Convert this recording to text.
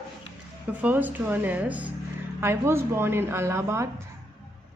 The first one is, I was born in Allahabad.